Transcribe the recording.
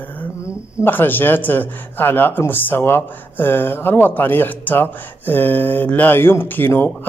مخرجات على المستوى الوطني، حتى لا يمكن.